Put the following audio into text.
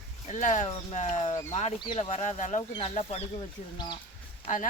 நல்லா மாடு கீழே வராத அளவுக்கு நல்லா படுக்க வச்சுருந்தோம். அதனால்.